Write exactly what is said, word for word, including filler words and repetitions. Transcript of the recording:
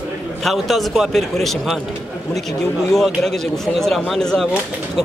Ntawe utazi ko A P R ikoresha impande muri iki gihugu. Iyo wagerageje gufunga ziriya mpande zabo.